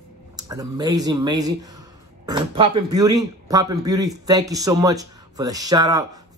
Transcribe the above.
An amazing, amazing Poppin' Beauty, Poppin' Beauty, thank you so much for the shout out.